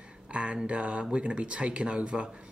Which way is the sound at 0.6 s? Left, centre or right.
Right.